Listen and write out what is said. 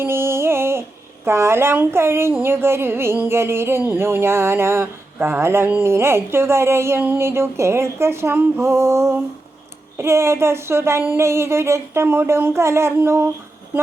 നീയേ. കാലം കഴിഞ്ഞു കരുവിങ്കലിരുന്നു ഞാനാ കാലം നിനച്ചു കരയുന്നിതു കേൾക്ക ശംഭോ. രേതസ്സു തന്നെ ഇതു രക്തമുടും കലർന്നു.